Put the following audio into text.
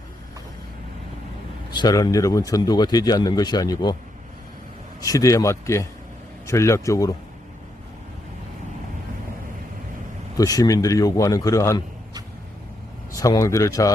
사랑하는 여러분, 전도가 되지 않는 것이 아니고 시대에 맞게 전략적으로 또 시민들이 요구하는 그러한 상황들을 잘